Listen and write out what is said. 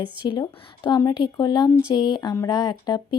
ছিল। তো আমরা ঠিক করলাম যে আমরা একটা।